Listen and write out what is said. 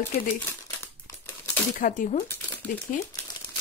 के दिखाती हूँ। देखिए।